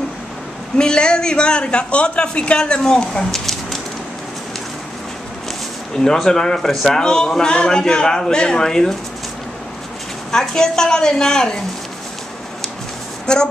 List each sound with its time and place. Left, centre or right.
0.7 s a man's voice: left
2.8 s speech: centre
6.2 s a woman's voice: centre
10.5 s a woman's voice: centre
13.3 s a man's voice: left